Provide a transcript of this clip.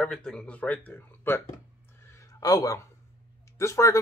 Everything was right there. But, oh well. This fragrance.